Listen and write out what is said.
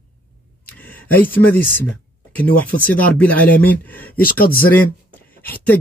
Aytma d yessma, kenniw iḥfeḍ Sidi Ṛebbi lɛalamin, ic qa teẓrim, ḥetta.